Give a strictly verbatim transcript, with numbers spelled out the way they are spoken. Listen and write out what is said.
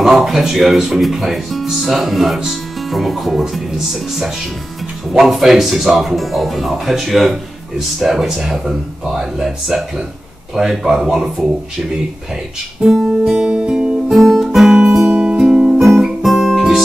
An arpeggio is when you play certain notes from a chord in succession. So one famous example of an arpeggio is Stairway to Heaven by Led Zeppelin, played by the wonderful Jimmy Page. Can you